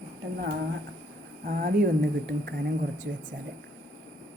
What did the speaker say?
പെട്ടെന്ന് ആവി വന്ന് കിട്ടും കനം കുറച്ച് വെച്ചാൽ.